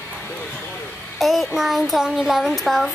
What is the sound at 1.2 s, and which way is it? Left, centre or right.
A child's voice, centre.